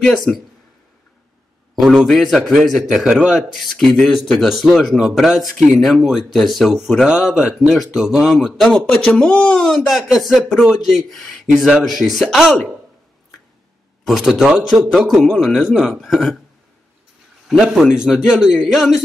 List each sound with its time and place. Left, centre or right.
0.0 s speech: centre
1.8 s speech: centre
9.1 s speech: centre
14.0 s speech: centre
17.5 s speech: centre